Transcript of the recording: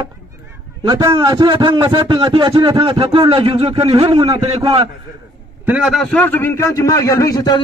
ང་ཏང་ཨ་ཅི་ན་ཐང་མ་ཚད་དེ་ང་ཏི་ཨ་ཅི་ན་ཐང་མཐའ་འཁོར་ལ་བཞུགས་ཡོད་མཁན་ནི་ཡུལ་ངུ་ནང་དེ་ནས་ཁོང་དེ་ནས་ང་ཏང་སོར་སི་ཨོཕ་ཨིན་ཀམ་ཅིག་མ་རྒྱལ་བའི་ཆ་ཆ།